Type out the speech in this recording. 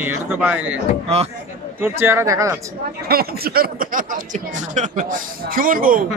এটা তো বাইরে। তোর চেহারা দেখা যাচ্ছে। সুমন গো।